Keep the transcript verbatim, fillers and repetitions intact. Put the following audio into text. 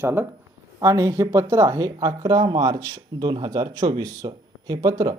चालक आणि हे पत्र आहे अकरा मार्च दोन हजार चोवीसचं. हे पत्र.